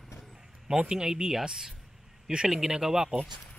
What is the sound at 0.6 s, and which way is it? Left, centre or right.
Speech, centre.